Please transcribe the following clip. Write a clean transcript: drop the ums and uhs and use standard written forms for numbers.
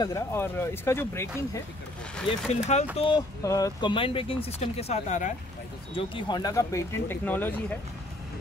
लग रहा। और इसका जो ब्रेकिंग है ये फ़िलहाल तो combined braking system के साथ आ रहा है, जो कि होंडा का पेटेंट टेक्नोलॉजी है।